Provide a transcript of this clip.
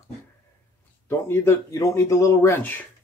You don't need the little wrench.